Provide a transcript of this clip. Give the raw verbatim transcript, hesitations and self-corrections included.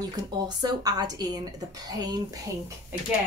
You can also add in the plain pink again.